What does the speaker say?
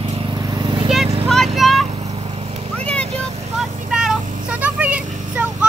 Against Padra, we're gonna do a boxing battle. So don't forget, so.